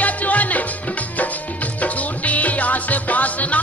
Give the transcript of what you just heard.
अजवन छूटी आस पास ना।